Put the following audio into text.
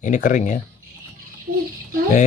Ini kering ya.